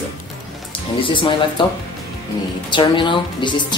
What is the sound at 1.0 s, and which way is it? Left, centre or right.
A woman's voice, left.